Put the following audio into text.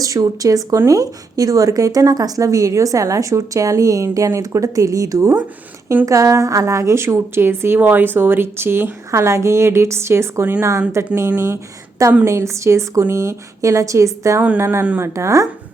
Shoot చేసుకొని, ఇదివరకు అయితే నాకు అసలు వీడియోస్ ఎలా షూట్ చేయాలి ఏంటి అనేది కూడా తెలీదు. ఇంకా అలాగే షూట్ చేసి వాయిస్ ఓవర్ ఇచ్చి అలాగే ఎడిట్స్ చేసుకొని నా అంతటి నేనే థంబ్నెయిల్స్ చేసుకొని ఇలా చేస్తూ ఉన్నాను అనమాట.